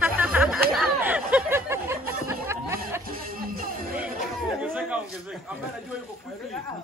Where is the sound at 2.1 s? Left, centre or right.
Centre.